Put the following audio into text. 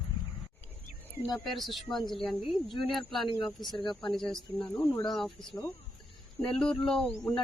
నా పేరు సుష్మాంజలి అండి. జూనియర్ ప్లానింగ్ ఆఫీసర్గా పనిచేస్తున్నాను నుడా ఆఫీస్లో. నెల్లూరులో ఉన్న.